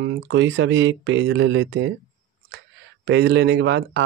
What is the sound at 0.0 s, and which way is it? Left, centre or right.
Speech, right.